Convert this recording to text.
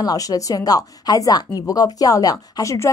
老师的劝告，孩子啊，你不够漂亮，还是专。